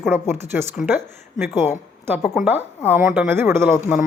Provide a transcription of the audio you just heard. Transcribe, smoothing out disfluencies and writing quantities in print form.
కూడా పూర్తి చేసుకుంటే మీకు తప్పకుండా అమౌంట్ అనేది విడుదలవుతుందన్నమాట.